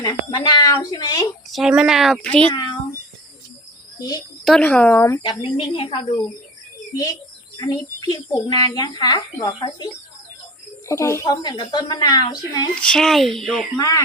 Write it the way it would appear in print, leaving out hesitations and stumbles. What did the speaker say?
นะมะนาวใช่ไหม ใช้มะนาวพริก มะนาวพริก ต้นหอม จับนิ่งๆให้เขาดูพริก อันนี้พริกปลูกนานยังคะ บอกเขาสิ ปลูกพร้อมกันกับต้นมะนาวใช่ไหม ใช่ ดกมาก